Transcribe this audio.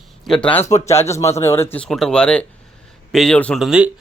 ఇక transport charges మాత్రం ఎవరైతే తీసుకుంటారో వారే పే చేయవలసి ఉంటుంది.